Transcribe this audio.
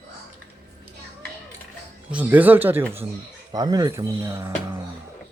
무슨 4살짜리가 무슨 라면을 이렇게 먹냐.